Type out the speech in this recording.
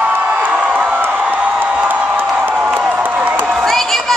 Thank you.